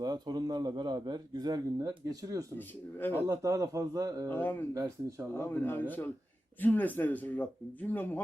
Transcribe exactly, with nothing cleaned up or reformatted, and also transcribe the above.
Torunlarla beraber güzel günler geçiriyorsunuz. Evet. Allah daha da fazla e, Amin. versin inşallah Amin, amin bunları. inşallah. Cümlesine versin Rabbim. Cümle.